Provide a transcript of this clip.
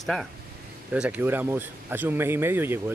Está. Entonces aquí duramos, hace un mes y medio llegó.